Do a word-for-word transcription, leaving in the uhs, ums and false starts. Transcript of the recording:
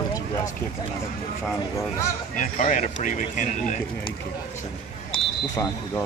Two guys kicking, I think we're fine regardless. Yeah, Kari had a pretty big cannon today. Yeah, he kicked, yeah, he kicked. So we're fine regardless.